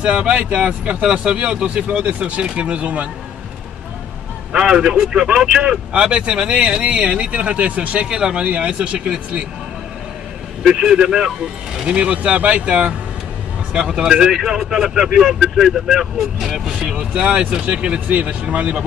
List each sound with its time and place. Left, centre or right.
0.0 s speech: right
1.9 s speech: right
4.5 s speech: centre
5.9 s speech: centre
8.5 s speech: right
10.6 s speech: centre
13.7 s speech: centre
16.9 s speech: centre